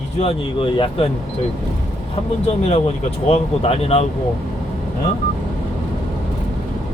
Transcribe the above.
이주환이 이거 약간 저희 판문점이라고 하니까 좋아하고 난리 나고, 어?